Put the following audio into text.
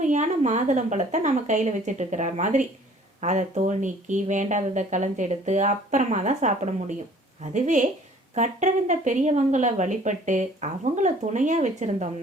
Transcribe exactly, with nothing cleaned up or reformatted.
முழுமையான மாதுளம்பழத்தை நம்ம கையில் வச்சுட்டு இருக்கிற மாதிரி. அதை தோல் நீக்கி வேண்டாததை களைஞ்செடுத்து அப்புறமா தான் சாப்பிட முடியும். அதுவே கற்றறிந்த பெரியவங்களை வழிபட்டு அவங்கள துணையாக வச்சுருந்தோம்னா.